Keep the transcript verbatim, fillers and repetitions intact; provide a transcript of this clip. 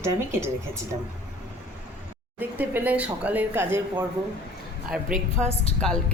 আমি কেটে রেখেছিলাম। দেখতে পেলে সকালের কাজের পর্ব আর ব্রেকফাস্ট কালকে।